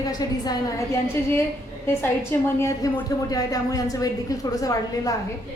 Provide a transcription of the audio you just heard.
असे डिझाईन आहेत. यांचे जे हे साईडचे मणी आहेत, हे मोठे मोठे आहेत, त्यामुळे यांचं वेट देखील थोडंसं वाढलेलं आहे.